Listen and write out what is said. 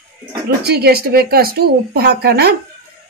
ರುಚಿಗೆ ಎಷ್ಟು ಬೇಕೋ ಅಷ್ಟು ಉಪ್ಪು ಹಾಕೋಣ.